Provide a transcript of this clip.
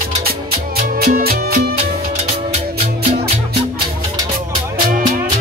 (no speech)